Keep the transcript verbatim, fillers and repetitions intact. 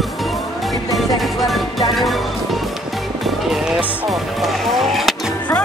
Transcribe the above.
fifteen seconds left, Daniel. Yes.